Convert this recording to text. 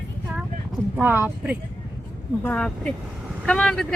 बापरे बापरे, कमान.